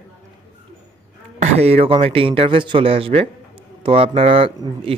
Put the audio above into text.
এইরকম একটি ইন্টারফেস চলে আসবে। তো আপনারা